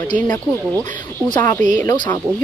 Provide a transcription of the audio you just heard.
ဒီနှစ်ခုကိုဦးစားပေးလုပ်ဆောင်ဖို့။